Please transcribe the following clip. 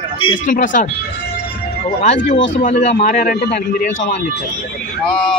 కృష్ణప్రసాద్ రాజకీయ వస్తువులుగా మారారంటే దానికి మీరు ఏం సమాధానం చెప్తారు?